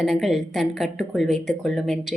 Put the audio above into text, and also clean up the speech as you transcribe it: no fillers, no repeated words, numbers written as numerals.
தன் கட்டுக்குள் வைத்துக் கொள்ளும் என்று.